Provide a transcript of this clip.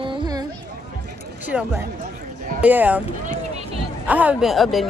She don't play. Yeah. I haven't been updating.